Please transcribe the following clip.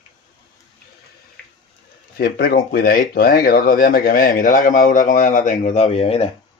Siempre con cuidadito, ¿eh? Que el otro día me quemé. Mira la quemadura como la tengo todavía, mira.